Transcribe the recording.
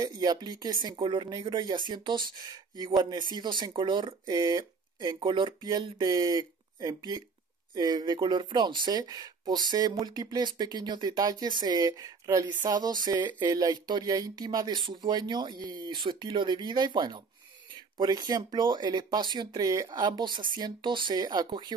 Y apliques en color negro y asientos y guarnecidos en color piel de color bronce. Posee múltiples pequeños detalles realizados en la historia íntima de su dueño y su estilo de vida. Y bueno, por ejemplo, el espacio entre ambos asientos se acoge.